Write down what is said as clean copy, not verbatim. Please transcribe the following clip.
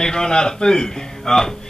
They run out of food.